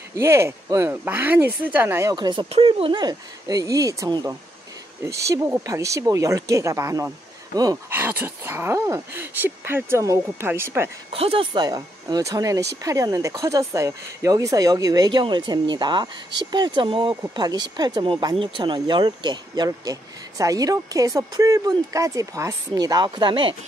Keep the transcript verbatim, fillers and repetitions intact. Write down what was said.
예, 어, 많이 쓰잖아요. 그래서 풀분을 이 정도. 십오 곱하기 십오 열 개가 만 원. 어, 아, 좋다. 십팔 점 오 곱하기 십팔 커졌어요. 어, 전에는 십팔이었는데 커졌어요. 여기서 여기 외경을 잽니다. 십팔 점 오 곱하기 십팔 점 오 만 육천 원. 열 개, 열 개. 자, 이렇게 해서 풀분까지 봤습니다. 그 다음에